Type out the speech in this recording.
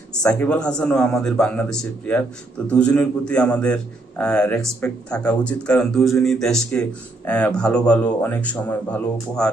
সাকিব আল হাসানও আমাদের বাংলাদেশের প্লেয়ার। তো দুজনের প্রতি আমাদের রেসপেক্ট থাকা উচিত, কারণ দুজনই দেশকে ভালো ভালো অনেক সময় ভালো উপহার।